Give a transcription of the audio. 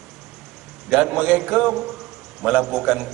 Dan mereka melaporkan.